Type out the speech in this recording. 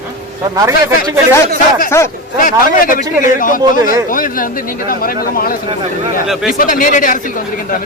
Sir, நிறைய கட்சிகள் sir, நிறைய கட்சிகள் இருக்கும்போது துவங்கினதுல இருந்து நீங்க தான் மறைமுகமா ஆலோசனை கொடுத்திருக்கீங்க. இப்பதான் நேரடி அரசியலுக்கு வந்திருக்கின்ற.